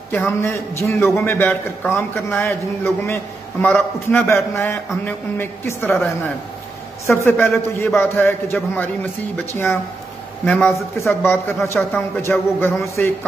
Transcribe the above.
कि हमने जिन लोगों में बैठकर काम करना है, जिन लोगों में हमारा उठना बैठना है, हमने उनमें किस तरह रहना है। सबसे पहले तो ये बात है कि जब हमारी मसीही बच्चियाँ, मैं माज़रत के साथ बात करना चाहता हूँ कि जब वो घरों से।